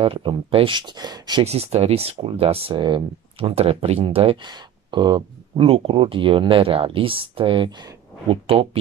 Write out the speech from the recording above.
În Pești și există riscul de a se întreprinde lucruri nerealiste, utopice.